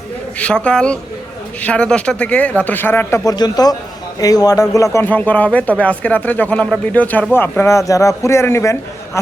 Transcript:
সকাল 10:30 থেকে রাত্র 8:30 পর্যন্ত এই অর্ডারগুলো কনফার্ম করা হবে। তবে আজকে রাত্রে যখন আমরা ভিডিও ছাড়বো, আপনারা যারা কুরিয়ারে নেবেন।